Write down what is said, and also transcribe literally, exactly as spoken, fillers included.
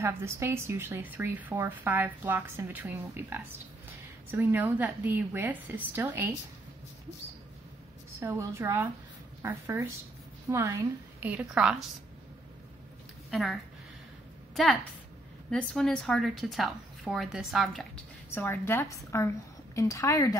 Have the space, usually three, four, five blocks in between will be best. So we know that the width is still eight. Oops. So we'll draw our first line eight across, and our depth, this one is harder to tell for this object. So our depth, our entire depth